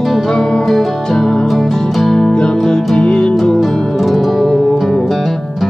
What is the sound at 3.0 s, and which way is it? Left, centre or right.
Music, centre.